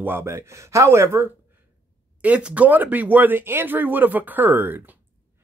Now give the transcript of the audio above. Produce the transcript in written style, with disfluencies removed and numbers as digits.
A while back. However, it's going to be where the injury would have occurred.